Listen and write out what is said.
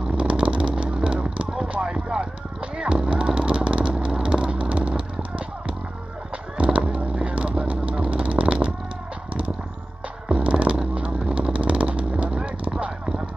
Instead of, oh my God, yeah. This is the end of lesson number 2. Lesson number 2. The next time.